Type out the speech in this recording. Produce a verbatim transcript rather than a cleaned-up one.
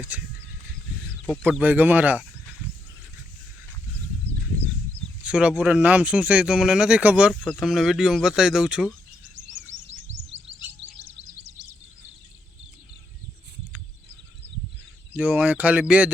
છે પોપટભાઈ ગમારા. સુરાપુરા નામ શું છે એ તો મને નથી ખબર, પણ તમને વિડીયોમાં બતાવી દઉં છું. જો અહીંયા ખાલી બે જ.